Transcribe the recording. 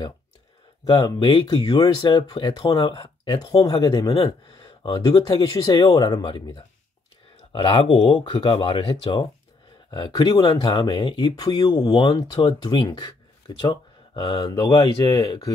그러니까 make yourself at home 하게 되면은 느긋하게 쉬세요 라는 말입니다. 라고 그가 말을 했죠. 그리고 난 다음에 if you want a drink, 그쵸? 너가 이제